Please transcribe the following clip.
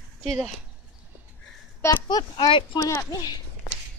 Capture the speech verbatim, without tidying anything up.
Do the backflip. All right, point at me.